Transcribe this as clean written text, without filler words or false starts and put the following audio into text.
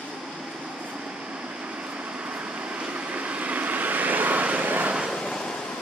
(no speech)